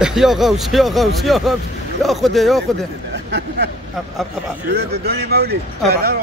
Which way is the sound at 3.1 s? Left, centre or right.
Right.